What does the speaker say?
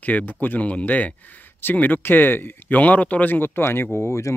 이렇게 묶어주는 건데, 지금 이렇게 영하로 떨어진 것도 아니고 요즘.